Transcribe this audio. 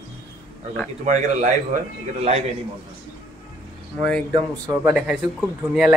আৰু বাকী তোমাৰ এইকেইটা লাইভ হয়, এইকেইটা লাইভ এনিমল হয়। মই একদম ওচৰৰ পৰা দেখাইছোঁ, খুব ধুনীয়া।